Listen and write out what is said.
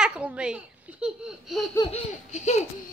On me.